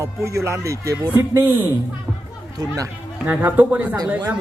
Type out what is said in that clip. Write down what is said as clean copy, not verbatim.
ปุ้ยอยู่ร้านดีเจบุต ซิดนีย์ ทุนนะ นะครับ ทุกบริษัทเลยครับ